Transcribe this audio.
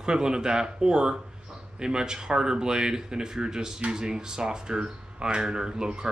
Equivalent of that, or a much harder blade than if you're just using softer iron or low carbon.